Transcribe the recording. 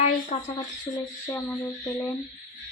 প্রায় কাছাকাছি চলে এসেছে আমাদের প্লেন।